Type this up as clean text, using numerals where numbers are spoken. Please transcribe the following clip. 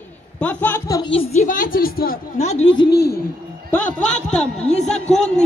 По фактам издевательства над людьми, по фактам незаконных.